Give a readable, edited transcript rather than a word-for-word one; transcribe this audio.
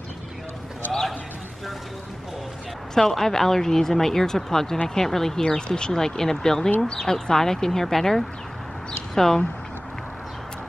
So I have allergies and my ears are plugged and I can't really hear, especially like in a building. Outside I can hear better. So